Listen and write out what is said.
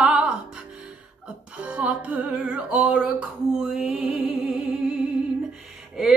A pauper or a queen.